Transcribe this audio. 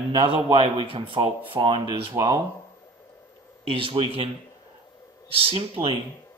Another way we can fault find as well is we can simply